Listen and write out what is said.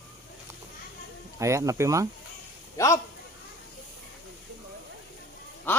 Aya nepi, Mang? Yap.